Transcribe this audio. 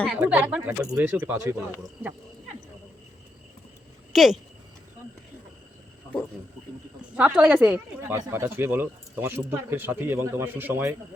একবার ঘুরে এসে ওকে পা ছুঁয়ে প্রণাম করো। কে? সব চলে গেছে। পাটা ছুঁয়ে বলো, তোমার সুখ দুঃখের সাথী এবং তোমার সুসময়ে।